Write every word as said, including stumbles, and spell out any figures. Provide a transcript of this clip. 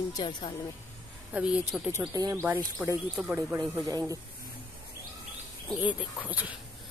तीन चार साल में। अभी ये छोटे छोटे हैं, बारिश पड़ेगी तो बड़े बड़े हो जाएंगे। ये देखो जी।